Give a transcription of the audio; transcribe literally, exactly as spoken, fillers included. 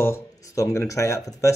So I'm gonna try it out for the first.